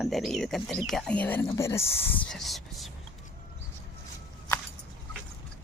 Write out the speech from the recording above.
தெரியுது கத்திரிக்காய். இங்கே பாருங்க, பெருசு பெருசு பெருசு.